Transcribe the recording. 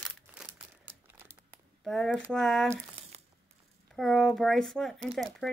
Butterfly pearl bracelet. Ain't that pretty?